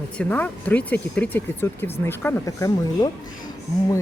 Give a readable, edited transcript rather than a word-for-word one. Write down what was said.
Ціна 30 і 30% знижка на таке мило.